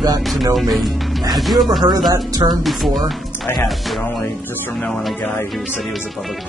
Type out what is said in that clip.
Got to know me. Had you ever heard of that term before? I have, but only just from knowing a guy who said he was a public